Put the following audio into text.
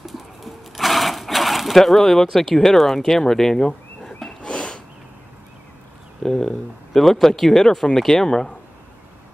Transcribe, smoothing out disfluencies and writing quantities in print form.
That really looks like you hit her on camera, Daniel. It looked like you hit her from the camera.